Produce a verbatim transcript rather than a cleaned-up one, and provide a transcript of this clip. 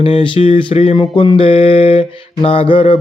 Nyishi Shri Mukunde Nagar.